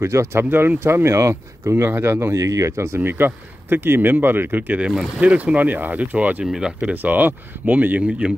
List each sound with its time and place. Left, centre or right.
0.0 s speech: right
0.5 s speech: right
0.7 s speech: right
2.3 s speech: right
3.0 s speech: right
5.2 s speech: right
6.4 s speech: centre
6.8 s speech: right